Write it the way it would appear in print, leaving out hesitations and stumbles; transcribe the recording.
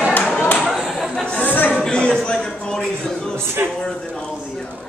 Sex B is like a pony, is a little slower than all the others.